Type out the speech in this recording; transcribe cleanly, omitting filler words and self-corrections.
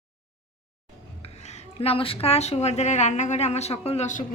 নমস্কার, সুভদ্রার রান্নাঘরে আমার সকল দর্শক।